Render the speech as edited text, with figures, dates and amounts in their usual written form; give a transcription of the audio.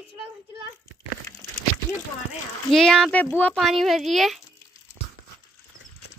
ये यहाँ पे बुआ पानी भर रही है।